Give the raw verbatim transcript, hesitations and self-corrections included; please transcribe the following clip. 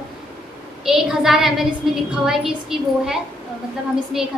एक हज़ार M L इसमें लिखा हुआ है कि इसकी वो है, मतलब हम इसमें एक।